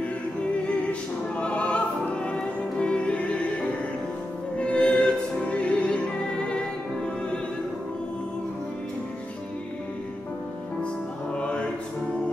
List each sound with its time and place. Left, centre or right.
1.4 s opera: centre
4.6 s opera: centre
11.3 s music: centre